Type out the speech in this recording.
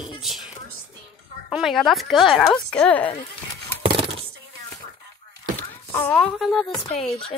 Oh my god, that's good. That was good. Oh, I love this page.